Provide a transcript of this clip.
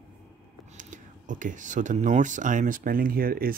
Okay, so the notes I am smelling here is